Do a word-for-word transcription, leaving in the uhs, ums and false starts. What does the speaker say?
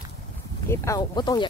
เก็บเอาบ่ต้องอยาก